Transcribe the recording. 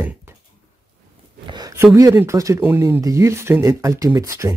So we are interested only in the yield strength and ultimate strength.